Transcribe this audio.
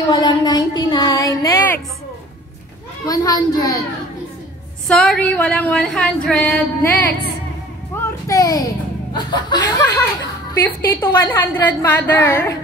Walang 99. Next. 100. Sorry, walang 100. Next. 40. 50 to 100, mother.